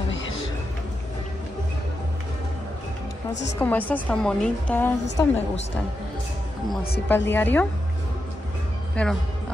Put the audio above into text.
A ver. Entonces, como estas tan bonitas, estas me gustan. Como así para el diario. Pero